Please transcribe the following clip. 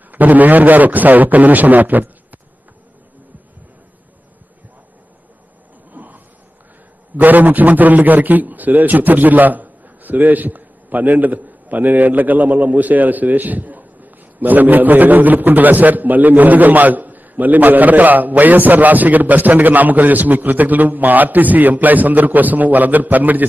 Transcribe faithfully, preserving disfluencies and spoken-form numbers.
మరి మేయర్ గారు ఒకసారి ఒక్క నిమిషం మాట్లాడుతారు. గౌరవ ముఖ్యమంత్రి గారికి సురేష్, చిత్తూరు జిల్లా సురేష్ పన్నెండు పన్నెండు గంటలకల్లా మళ్ళీ మూసేయాలి సురేష్. మళ్ళీ కృతజ్ఞతలు తెలుపుకుంటున్నా సార్. మళ్ళీ ముందుగా మా మళ్ళీ మా కడప వైఎస్ఆర్ రాజశేఖర్ బస్ స్టాండ్ గా నామకరణం చేసి మీ కృతజ్ఞతలు. మా ఆర్టీసీ ఎంప్లాయీస్ అందరి కోసము వాళ్ళందరూ పర్మిట్ చేసి.